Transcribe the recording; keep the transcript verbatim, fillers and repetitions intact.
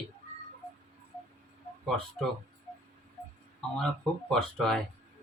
কষ্ট, আমার খুব কষ্ট হয়।